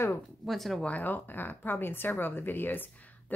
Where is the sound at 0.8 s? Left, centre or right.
Left.